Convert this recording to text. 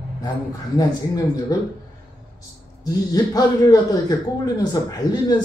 나무 강인한 생명력을 이 이파리를 갖다 이렇게 꼬불리면서 말리면서.